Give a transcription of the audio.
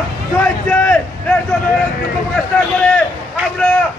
হয়েছে এর জন্য দুঃখ প্রকাশ না করে আমরা।